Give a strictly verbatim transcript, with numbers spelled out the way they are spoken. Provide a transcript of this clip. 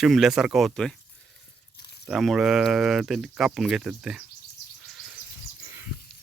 चिमल्यासारखा होतोय, त्यामुळं ते कापून घेतात ते.